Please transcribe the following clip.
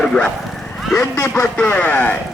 Ettipatti.